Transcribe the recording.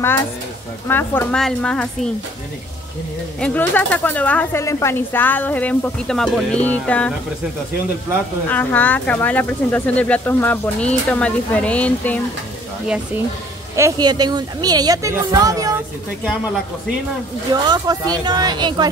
Más formal, más así. Incluso hasta cuando vas a hacer el empanizado se ve un poquito más bonita. La presentación del plato. Ajá, cabal, la presentación del plato es más bonita, más diferente. Y así. Es que yo tengo un... Mire, yo tengo un novio. Si usted que ama la cocina. Yo cocino en cualquier...